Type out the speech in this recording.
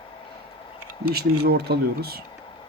Dişlimizi ortalıyoruz.